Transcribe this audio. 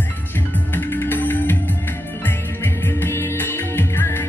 Bible में लिखा।